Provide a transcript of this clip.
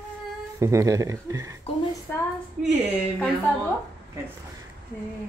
¿Cómo estás? Bien, mi ¿Cansado? amor. Cansado. Sí.